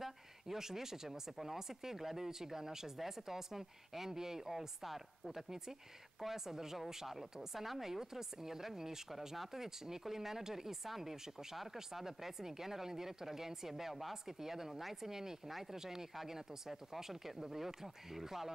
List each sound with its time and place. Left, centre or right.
0.0 s speech: centre
4.5 s speech: centre